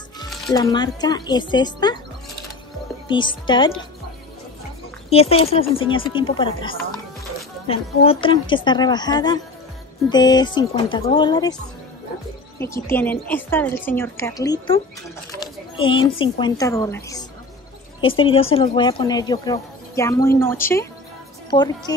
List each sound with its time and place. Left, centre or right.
0.5 s speech: centre
3.1 s speech: centre
5.1 s speech: centre
12.5 s speech: centre
15.4 s a sound: centre
16.3 s speech: centre